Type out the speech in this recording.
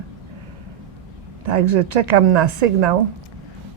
Także czekam na sygnał.